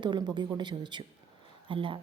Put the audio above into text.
തോളും പൊക്കിക്കൊണ്ട് ചോദിച്ചു. അല്ല.